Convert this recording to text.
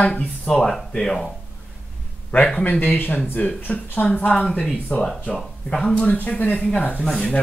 있어 왔대요. Recommendations, 추천 사항들이 있어 왔죠. 그러니까 학문은 최근에 생겨났지만 옛날.